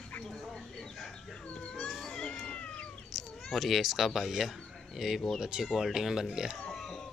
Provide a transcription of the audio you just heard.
और ये इसका भाई है, ये भी बहुत अच्छी क्वालिटी में बन गया।